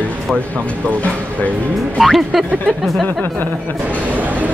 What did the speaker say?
開心到死。